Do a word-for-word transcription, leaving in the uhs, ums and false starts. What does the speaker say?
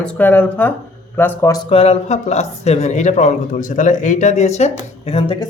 Square alpha plus cot square alpha plus seven, এইটা প্রমাণ করতে বলছে। তাহলে এইটা দিয়েছে, এখান থেকে।